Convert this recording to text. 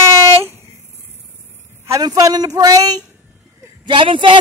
Hey! Having fun in the parade? Driving fast?